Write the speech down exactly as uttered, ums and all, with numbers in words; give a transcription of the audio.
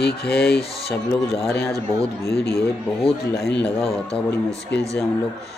ठीक है, सब लोग जा रहे हैं। आज बहुत भीड़ है, बहुत लाइन लगा हुआ था, बड़ी मुश्किल से हम लोग।